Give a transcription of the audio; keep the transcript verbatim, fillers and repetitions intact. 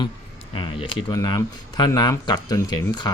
อ่าอย่าคิดว่าน้ำถ้าน้ำกัดจนเข็มขาด